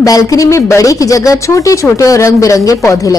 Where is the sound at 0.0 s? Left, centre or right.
Left.